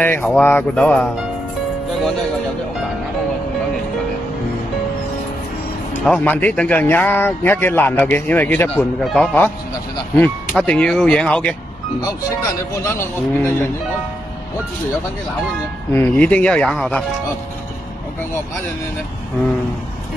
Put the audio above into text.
好啊，骨頭啊。這個有啲屋大啱屋啊，仲有嚟嘅。嗯。好，慢啲，等陣壓嘅爛頭嘅，因為佢隻盤就高嚇。是的，是的。嗯，一定要養好嘅。好，識得你放心啦，我見你樣嘢，我自己有份嘅鬧嘅嘢。嗯，一定要養好它。好，我講我把人呢。嗯。